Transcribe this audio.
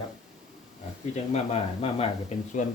คือจั่งมาม่า มาม่าก็เป็นส่วน